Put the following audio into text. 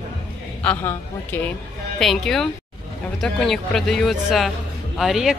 Ага, окей. Thank you. А вот так у них продается орех.